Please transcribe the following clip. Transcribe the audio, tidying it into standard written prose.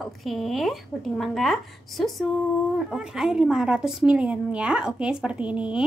Oke, puding mangga susu. Oke, air 500 ml ya. Oke, seperti ini.